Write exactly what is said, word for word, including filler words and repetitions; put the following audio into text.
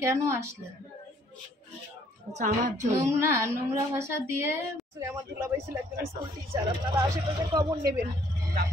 কেন আসলেন? আচ্ছা, আমার জন্য। নোংরা নোংরা ভাষা দিয়ে। আমার দুলাভাই ছিল একজন স্কুল টিচার, আপনারা আশেপাশে খবর নেবেন।